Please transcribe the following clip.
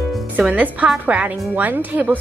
So in this pot, we're adding 1 tablespoon.